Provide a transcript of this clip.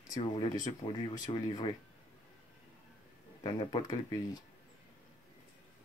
Si vous voulez de ce produit, vous serez livré dans n'importe quel pays.